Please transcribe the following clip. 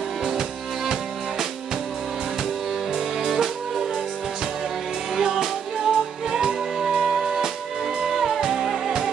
Put an extra cherry on your cake.